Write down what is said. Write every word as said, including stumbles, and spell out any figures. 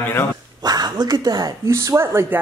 You know? Wow, look at that. You sweat like that.